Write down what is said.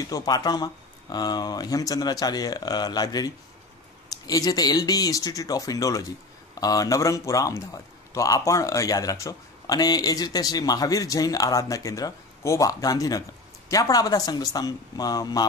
તો પાટણમાં હેમચંદ્રાચાર્ય લાઇબ્રેરી. એ જ રીતે LD institute of Indology, Navrangpura, Ahmedabad. તો આ પણ યાદ રાખશો. અને એ જ રીતે શ્રી મહાવીર જૈન આરાધના કેન્દ્ર, કોબા, ગાંધીનગર, ત્યાં પણ આ બધા સંગ્રહસ્થાનમાં.